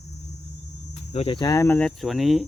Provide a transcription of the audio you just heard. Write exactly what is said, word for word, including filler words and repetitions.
เราจะใช้เมล็ดส่วนนี้